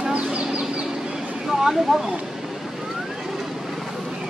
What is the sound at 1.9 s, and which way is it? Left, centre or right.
Speech, centre.